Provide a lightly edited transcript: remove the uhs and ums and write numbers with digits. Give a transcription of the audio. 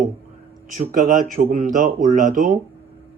주가가 조금 더 올라도.